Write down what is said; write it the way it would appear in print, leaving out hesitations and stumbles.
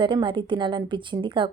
సరే మరీ తినాలనిపించింది.